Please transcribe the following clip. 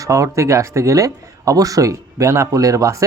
শহর থেকে আসতে গেলে অবশ্যই বেনাপোলের বাসে।